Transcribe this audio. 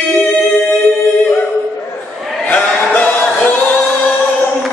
And the home.